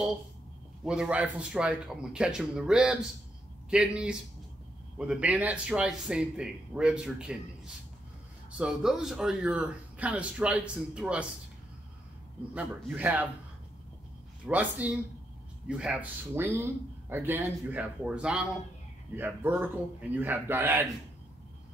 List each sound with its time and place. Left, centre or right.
0.8 s speech: centre
12.5 s a man's voice: centre
14.4 s a man's voice: centre